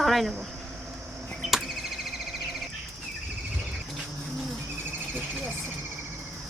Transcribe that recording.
ধরাই নেবো। ঠিকই আছে।